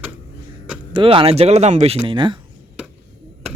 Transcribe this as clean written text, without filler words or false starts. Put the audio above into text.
তো আনাজ জায়গার দাম বেশি নাই না?